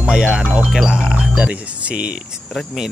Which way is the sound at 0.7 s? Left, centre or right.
Centre.